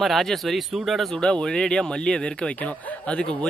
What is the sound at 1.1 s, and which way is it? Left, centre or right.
Speech, centre.